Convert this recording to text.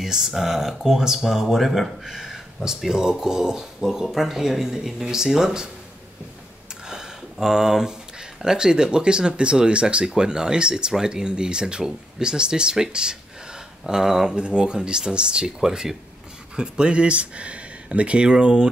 Is Kohanspa, whatever. Must be a local brand here in New Zealand. And actually, the location of this hotel is actually quite nice. It's right in the central business district, with a walking distance to quite a few places, and the K Road.